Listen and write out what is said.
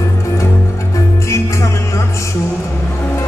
Keep coming up short.